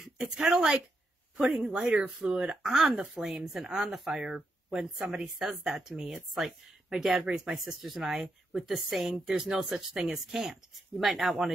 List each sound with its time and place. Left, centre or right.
0.5 s speech: centre
2.0 s speech: centre
2.2 s speech: right; by 11.5 s centre